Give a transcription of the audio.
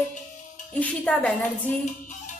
Ishita Banerjee.